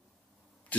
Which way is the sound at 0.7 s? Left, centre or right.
Left.